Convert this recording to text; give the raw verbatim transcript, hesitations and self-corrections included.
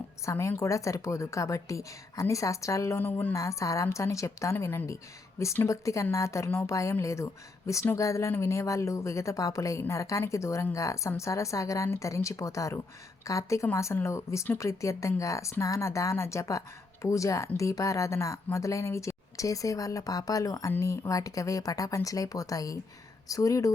సమయం కూడా సరిపోదు. కాబట్టి అన్ని శాస్త్రాలలోనూ ఉన్న సారాంశాన్ని చెప్తాను వినండి. విష్ణుభక్తి కన్నా తరుణోపాయం లేదు. విష్ణుగాథలను వినేవాళ్ళు విగత పాపులై నరకానికి దూరంగా సంసార సాగరాన్ని తరించిపోతారు. కార్తీక మాసంలో విష్ణు ప్రీత్యర్థంగా స్నాన, దాన, జప, పూజ, దీపారాధన మొదలైనవి చేసేవాళ్ళ పాపాలు అన్నీ వాటికవే పటాపంచలైపోతాయి. సూర్యుడు.